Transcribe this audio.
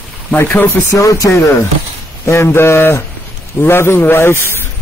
My co-facilitator and loving wife.